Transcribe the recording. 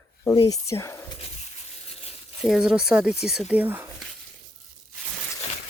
Листя. Це я з розсади ці садила.